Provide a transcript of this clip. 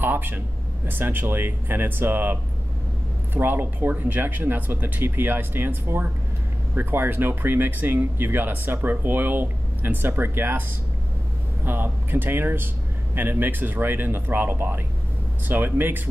Option, essentially, and it's a throttle port injection. That's what the TPI stands for. Requires no premixing. You've got a separate oil and separate gas containers, and it mixes right in the throttle body. So it makes